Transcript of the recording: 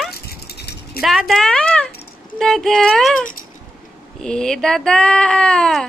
দাদা, দাদা, এ দাদা।